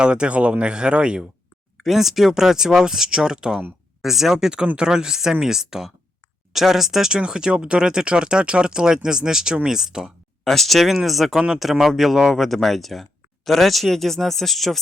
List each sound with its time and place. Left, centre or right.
0.0 s speech: centre
1.8 s speech: centre
10.4 s speech: centre
11.3 s speech: centre